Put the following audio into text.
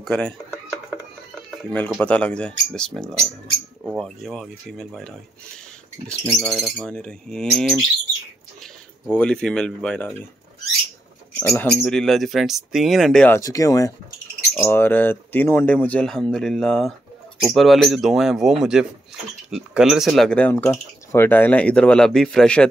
करें, फीमेल को पता लग जाए। बिस्मिल्लाह, वो आ गई, वो आ गई, फीमेल बाहर आ गई। बिस्मिल्लाहिर्रहमानिर्रहीम। वो वाली फीमेल भी बाहर आ गई। अल्हम्दुलिल्लाह जी फ्रेंड्स, 3 अंडे आ चुके हुए हैं और तीनों अंडे मुझे अल्हम्दुलिल्लाह, ऊपर वाले जो दो हैं वो मुझे कलर से लग रहा है उनका फर्टाइल है, इधर वाला भी फ्रेश है।